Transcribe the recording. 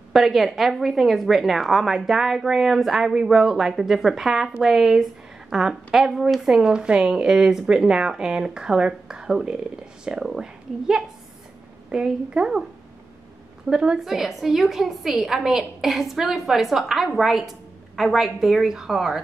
But again, everything is written out. All my diagrams I rewrote, like the different pathways. Every single thing is written out and color coded. So yes, there you go. Little example. So you can see, I mean, it's really funny. So I write very hard.